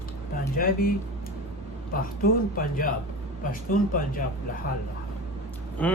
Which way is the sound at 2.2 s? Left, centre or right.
Left.